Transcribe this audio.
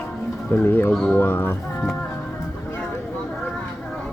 ตอนนี้เอาวัว